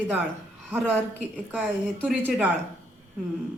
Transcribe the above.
डाळ, हरहर की काय हे तुरीची डाळ.